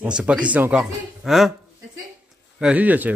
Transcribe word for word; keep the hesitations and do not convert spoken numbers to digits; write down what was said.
On sait pas qui c'est encore. Hein? Vas-y,